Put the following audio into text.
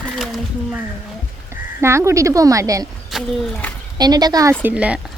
நான் கூட்டிகிட்டு போக மாட்டேன். இல்லை. என்னட்ட காசு இல்லை.